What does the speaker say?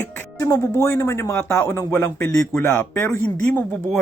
Kasi mabubuhay naman yung mga tao ng walang pelikula, pero hindi mabubuhay.